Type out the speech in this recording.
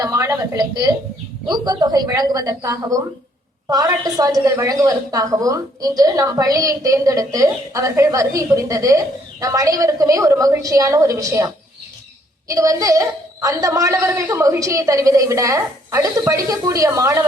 மாணவர்களுக்கு ஊக்கத்தொகை வழங்குவதற்காகவும் பாராட்டு சான்றிதழ் வழங்குவதற்காகவும் இன்று நம் பள்ளியை தேர்ந்தெடுத்து அவர்கள் வருகை புரிந்தது நம் அனைவருக்குமே ஒரு மகிழ்ச்சியான ஒரு விஷயம். இது அந்த மாணவர்களுக்கு மகிழ்ச்சியை தருவதை விட அடுத்து படிக்கக்கூடிய மாணவர்.